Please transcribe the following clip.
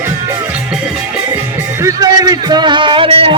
Krishna Krishna Hare.